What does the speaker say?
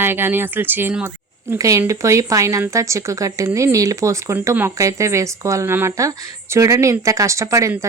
కానీ అసలు చేను మొత్తం ఇంకా ఎండిపోయి పైన అంతా చెక్కు కట్టింది. నీళ్ళు పోసుకుంటూ మొక్క అయితే వేసుకోవాలన్నమాట. చూడండి, ఇంత కష్టపడి ఇంత.